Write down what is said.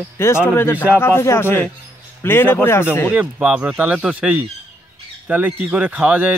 Test হবে, ঢাকা থেকে আসে, প্লেনে করে আসে। ওরে বাপরে, তাহলে তো সেই, তাহলে কি করে খাওয়া যায়?